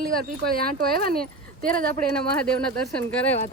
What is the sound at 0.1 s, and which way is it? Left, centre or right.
Speech, right.